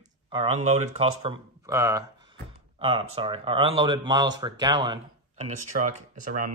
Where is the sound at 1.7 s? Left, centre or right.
Centre.